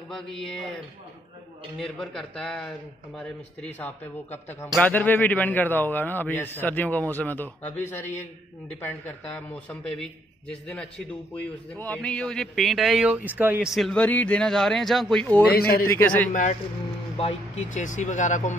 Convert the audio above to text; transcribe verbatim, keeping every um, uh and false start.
लगभग ये निर्भर करता है हमारे मिस्त्री साहब पे, वो कब तक हम वेदर पे भी डिपेंड करता होगा ना, अभी Yes, sir. सर्दियों का मौसम है तो। अभी सर ये डिपेंड करता है मौसम पे भी, जिस दिन अच्छी धूप हुई उस दिन। तो आपने ये जो पेंट है ये इसका ये सिल्वर ही देना चाह रहे हैं या कोई और नए तरीके से? मैट बाइक की चेसी वगैरह को।